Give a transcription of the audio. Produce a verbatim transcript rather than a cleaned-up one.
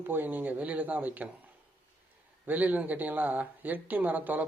போய் நீங்கள் வெளியில் தான் வைக்கணும். வெளியிலன்னு கேட்டிங்கன்னா எட்டி மரம் தொலை.